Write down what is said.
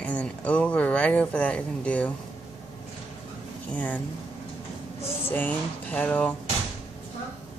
And then over, right over that, you're going to do, and same petal.